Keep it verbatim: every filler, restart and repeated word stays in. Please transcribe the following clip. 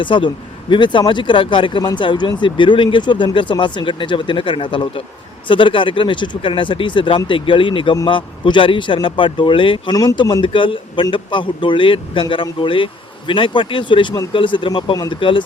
साधून विविध सामाजिक रा- कार्यक्रमांचं आयोजन श्री बिरुलिंगेश्वर धनगर समाज संघटनेच्या वतीनं करण्यात आलं होतं. सदर कार्यक्रम यशस्वी करण्यासाठी सिद्धराम तेग्यळी, निगम्मा पुजारी, शरणप्पा डोळे, हनुमंत मंदकल, बंडप्पा डोळे, गंगाराम डोळे, विनायक पाटील, सुरेश मंदकल, सिद्धरामप्पा मंदकल.